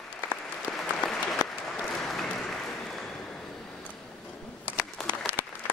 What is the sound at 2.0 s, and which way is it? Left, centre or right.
Applause, centre.